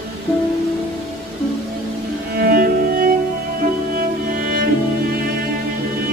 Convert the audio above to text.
(no speech)